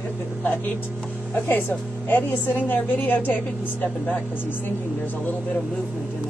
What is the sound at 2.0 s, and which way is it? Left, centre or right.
A woman's voice, left.